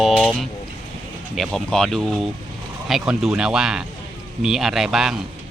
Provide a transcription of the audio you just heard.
ม เดี๋ยวผมขอดูให้คนดูนะว่า มีอะไรบ้าง